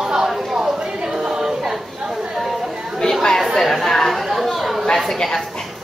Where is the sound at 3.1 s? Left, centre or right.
Centre.